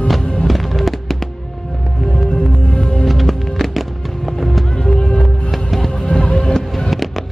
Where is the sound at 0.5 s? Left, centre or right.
Centre.